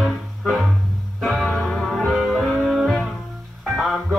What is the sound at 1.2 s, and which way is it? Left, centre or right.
Music, centre.